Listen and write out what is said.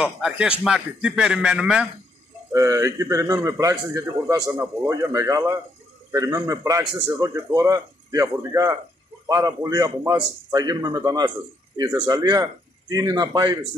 Αρχές Μάρτη, τι περιμένουμε; Εκεί περιμένουμε πράξεις, γιατί χορτάσαμε από λόγια μεγάλα. Περιμένουμε πράξεις εδώ και τώρα. Διαφορετικά πάρα πολλοί από εμάς θα γίνουμε μετανάστες. Η Θεσσαλία τείνει να πάει.